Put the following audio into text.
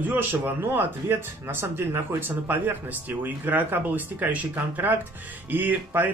Дешево, но ответ на самом деле находится на поверхности. У игрока был истекающий контракт, и поэтому